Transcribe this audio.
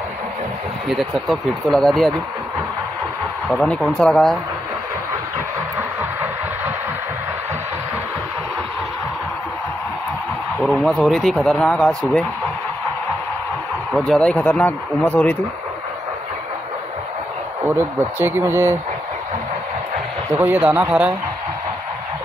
ये देख सकते हो फीड तो लगा दिया, अभी पता नहीं कौन सा लगाया है। और उमस हो रही थी खतरनाक आज सुबह, बहुत ज़्यादा ही खतरनाक उमस हो रही थी। और एक बच्चे की मुझे देखो ये दाना खा रहा है।